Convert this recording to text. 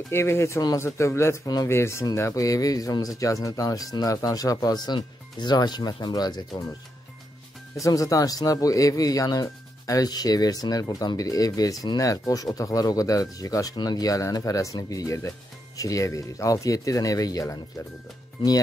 Evi heç olmasa dövlət bunu versin də, bu evi heç olmasa gəlsinlər, danışsınlar, danışıq aparsın, icra hakimiyyətinə müraciət olunur. Heç olmasa danışsınlar, bu evi yəni ərəb kişiyə versinlər, buradan bir ev versinlər. Boş otaqlar o qədərdir ki, qaçqından yiyələnib hərəsini bir yerdə kiriyə verir. 6-7 dənə evə yiyələniblər burada. Niyə?